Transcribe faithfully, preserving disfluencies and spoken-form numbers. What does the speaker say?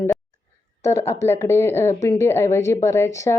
तर आपल्याकडे पिंडीऐवजी बऱ्याचशा.